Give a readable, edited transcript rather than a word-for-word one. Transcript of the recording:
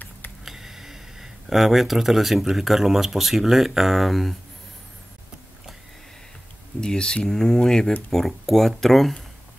Voy a tratar de simplificar lo más posible. 19 por 4.